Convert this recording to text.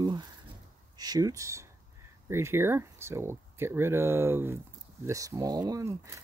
Shoots right here. So we'll get rid of this small one.